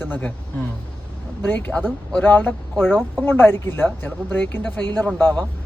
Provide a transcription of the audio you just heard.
എന്നൊക്കെ. ബ്രേക്ക് അത് ഒരാളുടെ കുഴപ്പം കൊണ്ടായിരിക്കില്ല, ചിലപ്പോൾ ബ്രേക്കിന്റെ ഫെയിലർ ഉണ്ടാവാം.